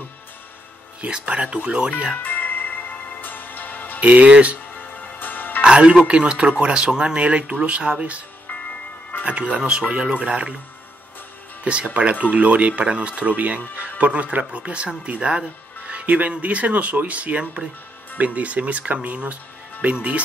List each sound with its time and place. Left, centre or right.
1.0 s speech: right
2.2 s music: left
4.0 s speech: right
4.7 s music: left
5.6 s speech: right
9.2 s speech: right
11.6 s speech: right